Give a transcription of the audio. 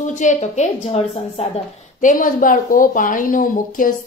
છે? તો કે જળ સંસાધન. તેમજ બાળકો, પાણીનો મુખ્ય